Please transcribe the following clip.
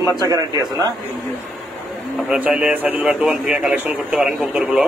বাচ্চা গ্যারান্টি আছে না? আপনারা চাইলে সাইদুল ভাইয়ের দোকান থেকে কালেকশন করতে পারেন কবুতরগুলো।